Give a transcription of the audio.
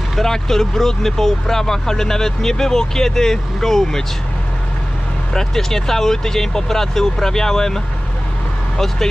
Traktor brudny po uprawach, ale nawet nie było kiedy go umyć. Praktycznie cały tydzień po pracy uprawiałem. Od tej